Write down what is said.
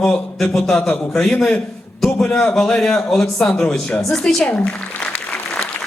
Депутата України Дубеля Валерія Олександровича. Зустрічаємо.